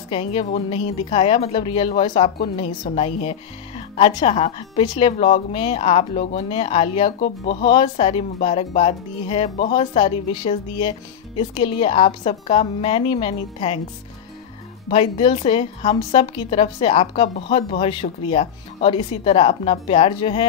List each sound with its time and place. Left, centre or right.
0.1 s speech: centre
14.9 s speech: centre